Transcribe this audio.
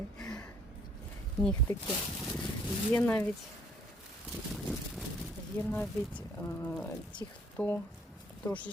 Нігтики. Є навіть ті, хто трошечки.